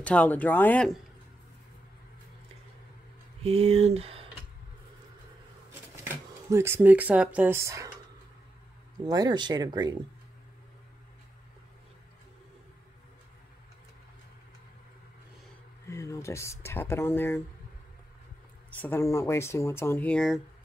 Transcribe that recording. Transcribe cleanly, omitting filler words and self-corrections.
Towel to dry it. And let's mix up this lighter shade of green. And I'll just tap it on there so that I'm not wasting what's on here.